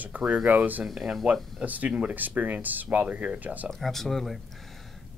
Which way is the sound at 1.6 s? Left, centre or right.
Right.